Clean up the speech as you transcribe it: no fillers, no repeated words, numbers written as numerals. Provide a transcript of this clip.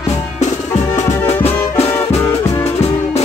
(no speech)